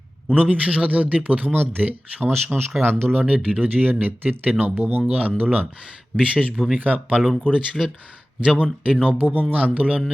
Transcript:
ঊনবিংশ শতাব্দীর প্রথমার্ধে সমাজ সংস্কার আন্দোলনে ডিরোজিওর নেতৃত্বে নব্যবঙ্গ আন্দোলন বিশেষ ভূমিকা পালন করেছিলেন। যেমন এই নব্যবঙ্গ আন্দোলন।